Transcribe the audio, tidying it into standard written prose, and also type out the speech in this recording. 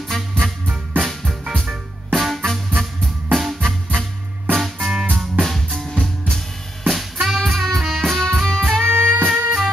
(no speech)